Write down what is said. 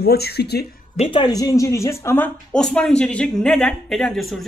Watch Fit'i detaylıca inceleyeceğiz ama Osman inceleyecek. Neden? Neden diye soracak.